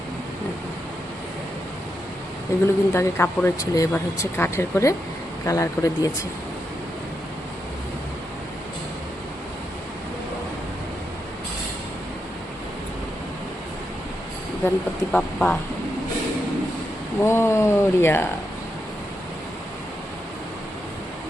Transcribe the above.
এগুলো কিন্তু আগে কাপড়ের ছিল, এবার হচ্ছে কাঠের করে কালার করে দিয়েছে। গণপতি বাপ্পা মোরিয়া।